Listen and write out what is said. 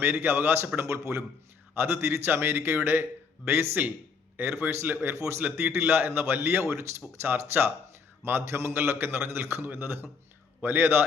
America അവകാശപ്പെടുമ്പോൾ പോലും അത് തിരിച്ച് അമേരിക്കയുടെ ബേസിൽ എയർഫോഴ്സിൽ എത്തിയിട്ടില്ല എന്ന വലിയ ഒരു ചർച്ച മാധ്യമങ്ങളിലൊക്കെ നിറഞ്ഞു നിൽക്കുന്നു എന്നത് വലിയ.